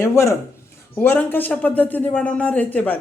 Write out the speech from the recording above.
वरण. वरण कशा पद्धतीने बनवणार आहे ते बघा.